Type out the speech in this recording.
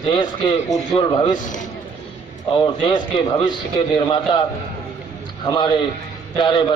देश के उज्जवल भविष्य और देश के भविष्य के निर्माता हमारे प्यारे।